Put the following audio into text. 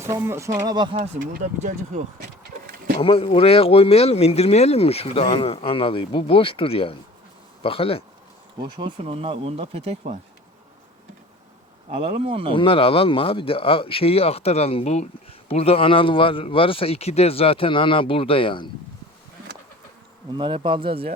Sonra bakarsın. Burada bir cacık yok. Ama oraya koymayalım, indirmeyelim mi şurada analıyı? Bu boştur yani. Bak hele. Boş olsun onlar, onda petek var. Alalım mı onları? Onları alalım abi de şeyi aktaralım. Bu burada analı varsa iki de zaten ana burada yani. Onları hep alacağız ya.